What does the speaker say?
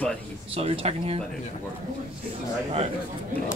So you're attacking here? Yeah. Alright.